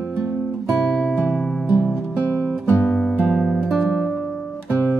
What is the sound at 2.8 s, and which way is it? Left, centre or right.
Music, centre.